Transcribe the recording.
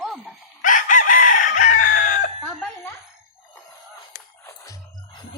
Tabay na?